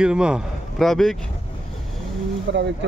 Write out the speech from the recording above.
20. Пробег? Пробег.